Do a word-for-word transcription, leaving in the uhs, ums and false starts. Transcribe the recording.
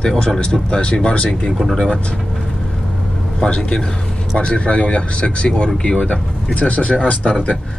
Osallistuttaisiin, varsinkin kun olivat varsinkin varsin rajoja seksiorgioita. Itse asiassa se Astarte.